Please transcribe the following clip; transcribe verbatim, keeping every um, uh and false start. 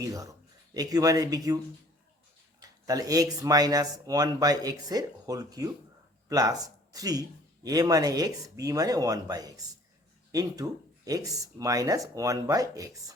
ধরো এ cube minus B cube তাহলে x minus one by এক্সের whole cube plus three a মানে x B মানে one by x into x minus one by x।